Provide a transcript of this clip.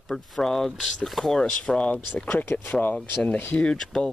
Leopard frogs, the chorus frogs, the cricket frogs, and the huge bull.